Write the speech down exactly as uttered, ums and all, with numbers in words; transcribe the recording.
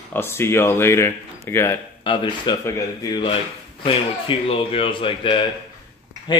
I'll see y'all later. I got other stuff I gotta do, like playing with cute little girls like that. Hey.